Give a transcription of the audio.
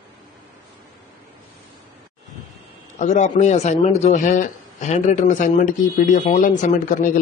अगर आपने असाइनमेंट जो है hand written assignment की PDF online submit करने के